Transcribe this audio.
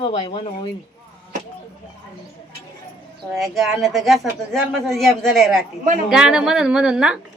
बाई वन होईन. गाणं तर घासात जन्माचा जाम झालाय रात्री. गाणं म्हणून म्हणून ना.